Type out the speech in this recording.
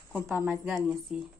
Comprar mais galinha se